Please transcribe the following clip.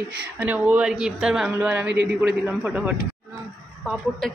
মানে ও আর কি ইফতার ভাঙলো আর আমি রেডি করে দিলাম ফটাফট। পাঁপড়টা।